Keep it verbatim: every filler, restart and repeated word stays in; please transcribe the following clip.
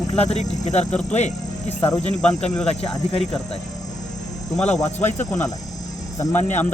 कुठला तरी ठेकेदार करतोय की सार्वजनिक बांधकाम विभागाचे अधिकारी करतायत? तुम्हाला वाचवायचं कोणाला? सन्मान्य आमदार.